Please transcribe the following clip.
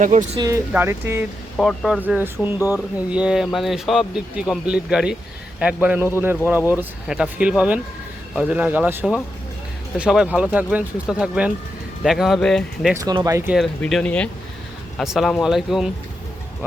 আশা করছি গাড়িটির ফটর যে সুন্দর ইয়ে মানে সব দিক থেকে কমপ্লিট গাড়ি, একবারে নতুনের বরাবর একটা ফিল পাবেন অরিজিনাল গ্লাস সহ। তো সবাই ভালো থাকবেন, সুস্থ থাকবেন। দেখা হবে নেক্সট কোনো বাইকের ভিডিও নিয়ে। আসসালামু আলাইকুম।